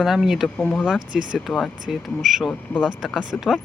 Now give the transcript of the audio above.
Вона мені допомогла в цій ситуації, тому що була така ситуація.